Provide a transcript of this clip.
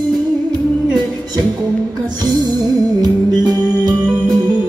的成功佮胜利。